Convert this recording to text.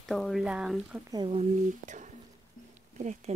Todo blanco, qué bonito. Pero este